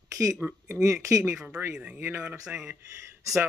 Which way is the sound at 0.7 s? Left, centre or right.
Right.